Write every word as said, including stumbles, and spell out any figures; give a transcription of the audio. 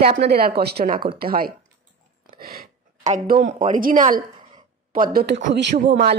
আপনাদের আর কষ্ট না করতে হয়। একদম অরিজিনাল পদ্ম তো খুবই শুভ। মা।